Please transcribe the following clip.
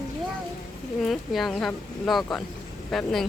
อืมยังครับ รอก่อน แป๊บหนึ่ง